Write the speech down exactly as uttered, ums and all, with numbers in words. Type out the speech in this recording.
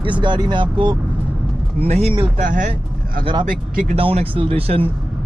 इस गाड़ी में आपको नहीं मिलता है। अगर आप एक kick down acceleration.